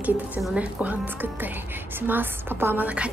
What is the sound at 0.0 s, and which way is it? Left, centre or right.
Speech, centre.